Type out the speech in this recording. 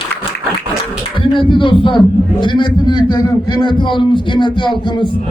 Kıymetli dostlar, kıymetli büyüklerim, kıymetli valimiz, kıymetli halkımız.